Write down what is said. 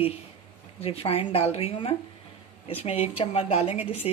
Refined डाल रही हूँ मैं, इसमें 1 चम्मच डालेंगे जिससे।